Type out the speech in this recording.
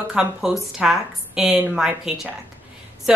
Come post-tax in my paycheck. So